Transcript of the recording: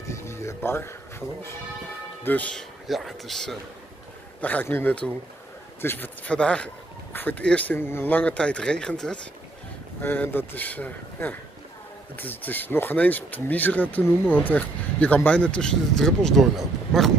Die bar van ons. Dus ja, het is, daar ga ik nu naartoe. Het is vandaag voor het eerst in een lange tijd regent het. En dat is, ja, het is nog geen eens te miseren te noemen, want echt, je kan bijna tussen de druppels doorlopen. Maar goed.